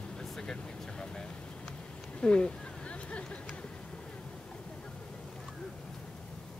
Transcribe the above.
This is a good picture moment.